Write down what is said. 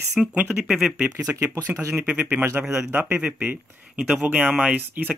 50 de PVP, porque isso aqui é porcentagem de PVP, mas na verdade dá PVP. Então eu vou ganhar mais. Isso aqui.